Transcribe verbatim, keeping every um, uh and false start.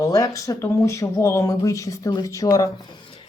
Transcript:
Легше, тому що воло ми вичистили вчора.